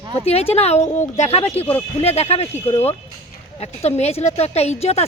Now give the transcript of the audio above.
ক্ষতি হয়েছে না, ও দেখাবে কি করে, খুলে দেখাবে কি করে? ও একটা তো মেয়ে ছিল, তো একটা ইজ্জত আছে।